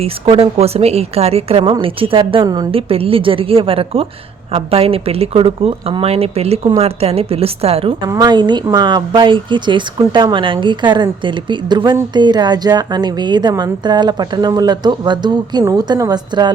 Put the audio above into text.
తీసుకోవడం కోసమే ఈ కార్యక్రమం. నిశ్చితార్థం నుండి పెళ్లి జరిగే వరకు అబ్బాయిని పెళ్లి కొడుకు, అమ్మాయిని పెళ్లి కుమార్తె అని పిలుస్తారు. అమ్మాయిని మా అబ్బాయికి చేసుకుంటామని అంగీకారం తెలిపి ధ్రువంతే రాజా అని వేద మంత్రాల పఠనములతో వధువుకి నూతన వస్త్రాలు.